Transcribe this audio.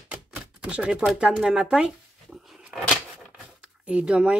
J'aurai pas le temps demain matin. Et demain,